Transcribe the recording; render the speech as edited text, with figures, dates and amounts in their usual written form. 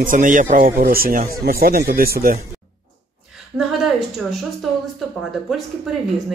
Це не є правопорушення. Ми ходимо туди-сюди. Нагадаю, що 6 листопада польський перевізник